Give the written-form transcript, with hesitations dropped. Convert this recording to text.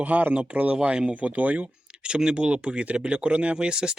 Гарно проливаємо водою, щоб не було повітря біля кореневої системи.